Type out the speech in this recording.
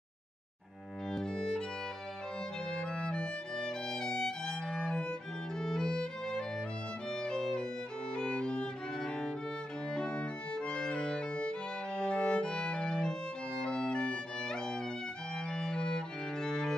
(no speech)